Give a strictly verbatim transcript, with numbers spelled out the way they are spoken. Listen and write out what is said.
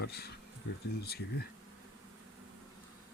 Gördüğünüz gibi.